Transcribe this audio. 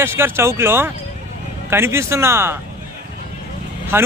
లష్కర్ చౌక్లో కనిపిస్తున్న.